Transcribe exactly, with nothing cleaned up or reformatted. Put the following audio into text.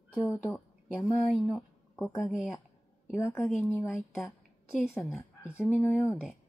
ちょうど山あいの木陰や岩陰に湧いた小さな泉のようで。